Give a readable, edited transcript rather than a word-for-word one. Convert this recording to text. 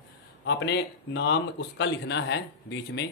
आपने नाम उसका लिखना है बीच में।